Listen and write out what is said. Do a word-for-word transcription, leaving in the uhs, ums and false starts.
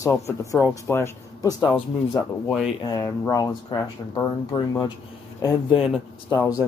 For the frog splash, but Styles moves out of the way and Rollins crashed and burned pretty much. And then Styles